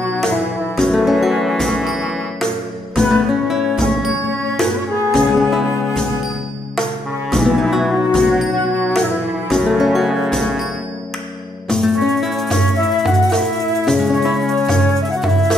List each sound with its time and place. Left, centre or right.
0.7 s music: centre
1.0 s music: centre
3.0 s music: centre
5.3 s music: centre
7.2 s music: centre
7.7 s music: centre
9.7 s music: centre
11.7 s music: centre